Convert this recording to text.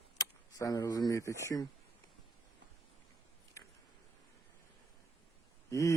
Самі розумієте чим. І